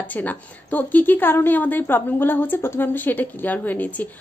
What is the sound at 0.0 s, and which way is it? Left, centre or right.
A woman's voice, left.